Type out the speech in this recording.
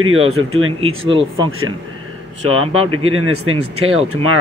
Videos of doing each little function. So I'm about to get in this thing's tail tomorrow.